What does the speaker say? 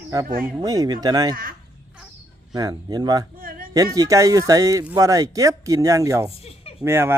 ครับผมไม่เป็นแต่ไหน นั่นเห็นบ่เห็นขี้ไก่อยู่ใส่บ่ได้เก็บกินอย่างเดียว แม่ว่า